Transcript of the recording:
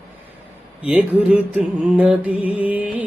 ఎగురుతున్నది.